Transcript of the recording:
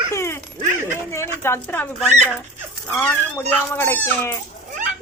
ஏன் நீ சத்துராமி பண்ற? நானே முடியாம கிடக்கேன்.